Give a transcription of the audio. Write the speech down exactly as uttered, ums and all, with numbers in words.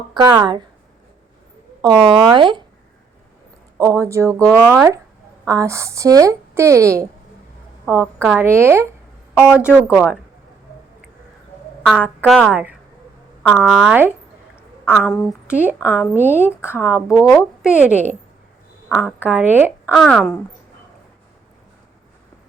অকার, অয় অজগর আসছে তেড়ে, অকারে অজগর। আকার, আয় আমটি আমি খাবো পেড়ে, আকারে আম।